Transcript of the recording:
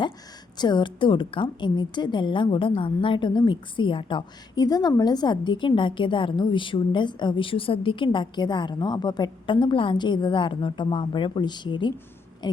ചേർത്ത് കൊടുക്കാം. എന്നിട്ട് ഇതെല്ലാം കൂടെ നന്നായിട്ടൊന്ന് മിക്സ് ചെയ്യാം കേട്ടോ. ഇത് നമ്മൾ സദ്യക്ക് ഉണ്ടാക്കിയതായിരുന്നു, വിഷു സദ്യക്ക് ഉണ്ടാക്കിയതായിരുന്നു. അപ്പോൾ പെട്ടെന്ന് പ്ലാൻ ചെയ്തതായിരുന്നു കേട്ടോ മാമ്പഴ പുളിശ്ശേരി.